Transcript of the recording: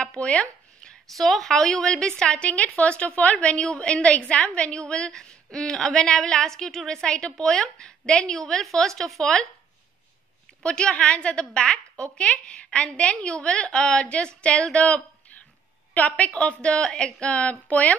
Poem. So how you will be starting it? First of all, when you in the exam, when I will ask you to recite a poem, then you will first of all put your hands at the back, okay, and then you will just tell the topic of the poem.